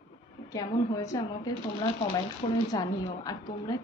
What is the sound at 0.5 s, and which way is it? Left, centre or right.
A woman's voice, centre.